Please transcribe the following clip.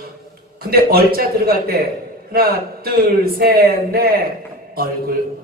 근데 얼자 들어갈 때 하나, 둘, 셋, 넷 얼굴.